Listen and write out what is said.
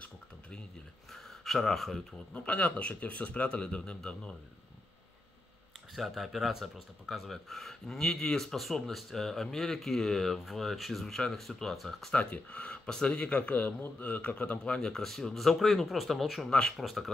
Сколько там, 3 недели шарахают. Вот. Ну, понятно, что те все спрятали давным-давно. Вся эта операция просто показывает недееспособность Америки в чрезвычайных ситуациях. Кстати, посмотрите, как в этом плане красиво. За Украину просто молчу, наш просто.